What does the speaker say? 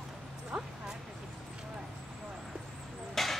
No?